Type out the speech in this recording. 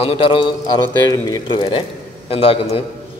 467 metre വരെ എന്താക്കുന്നത്?